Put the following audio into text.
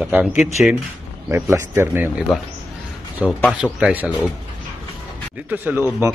Saka ang kitchen, may plaster na yung iba. So pasok tayo sa loob. Dito sa loob mga